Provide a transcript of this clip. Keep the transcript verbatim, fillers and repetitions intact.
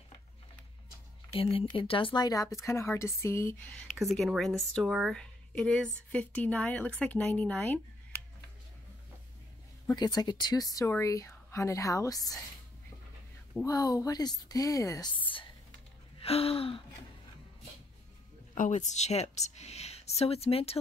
And then it does light up. It's kind of hard to see because, again, we're in the store. It is fifty-nine. It looks like ninety-nine. Look, it's like a two-story haunted house. Whoa, what is this? Oh, it's chipped. So it's meant to